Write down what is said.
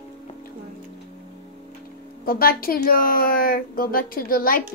Go back to the light.